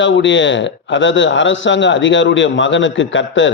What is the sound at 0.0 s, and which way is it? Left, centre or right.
A man's voice, left.